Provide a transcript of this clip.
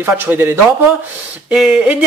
Vi faccio vedere dopo. E niente.